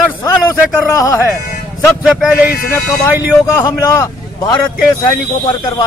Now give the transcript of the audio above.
सालों से कर रहा है। सबसे पहले इसने कबायलियों का हमला भारत के सैनिकों पर करवाया।